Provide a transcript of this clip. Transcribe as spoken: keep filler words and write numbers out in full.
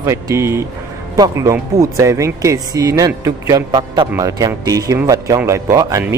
ไว้ดีปอกหลวงปู่ใจเว้งเกซีนั่นตุกย้อนปักตับเหมอเทียงตีหิมวัดจ้องลอยปออันมี